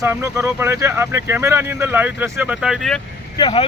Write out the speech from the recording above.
સામનો કરવો પડે છે. આપણે કેમેરાની અંદર લાઈવ દ્રશ્ય બતાવી દઈએ કે હાલ.